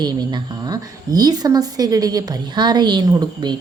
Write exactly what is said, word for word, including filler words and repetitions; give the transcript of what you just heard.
ವಿನಃ ಈ ಸಮಸ್ಯೆಗಳಿಗೆ ಪರಿಹಾರ ಏನು ಹುಡುಕಬೇಕು?